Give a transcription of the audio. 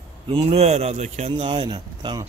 Zoomluyor herhalde kendi, aynen. Tamam.